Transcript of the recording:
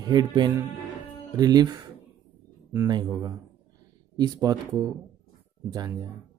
Head pain relief नहीं होगा, इस बात को जान जाए।